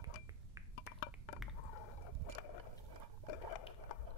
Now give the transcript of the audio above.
(no speech)